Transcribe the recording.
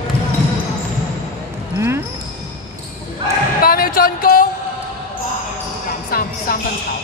8秒進攻，藍衫3分炒。